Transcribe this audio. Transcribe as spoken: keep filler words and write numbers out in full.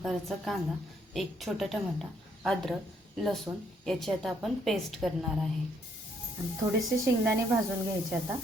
आकाराचा कांदा, एक छोटा टमाटा, अद्रक, लसूण याची आता आपण पेस्ट करणार आहे. आणि थोडेसे शेंगदाणे भाजून घ्यायचे आता.